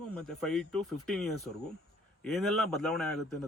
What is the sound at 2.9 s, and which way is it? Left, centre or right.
Speech, centre.